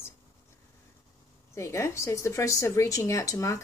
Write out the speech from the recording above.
There you go. So it's the process of reaching out to market.